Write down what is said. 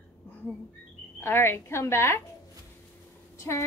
All right, come back. Turn.